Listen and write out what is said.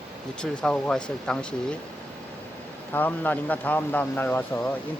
유출 사고가 있을 당시 다음 날인가 다음 다음 날 와서.